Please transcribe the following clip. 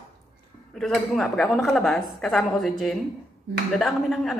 Pero sabi ko nga, pag ako nakalabas, kasama ko si Jen, dadaan kami ng ano,